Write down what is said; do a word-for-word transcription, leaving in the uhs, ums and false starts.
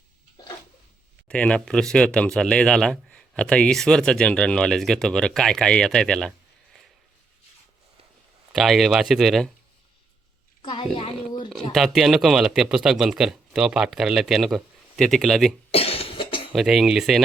ते ना पुरुषोत्तमचा लय झाला. आता ईश्वरचा जनरल नॉलेज घेतो बरं, काय काय येत आहे त्याला. काय वाचितोय रे? कार्य आणि ऊर्जा. त्या ते नको मला, ते पुस्तक बंद कर. तेव्हा पाठ करायला ते नको, ते तिकला दे. मग ते इंग्लिश आहे ना.